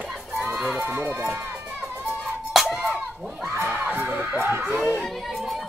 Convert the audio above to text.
Jogador da primeira base. Batida no campo.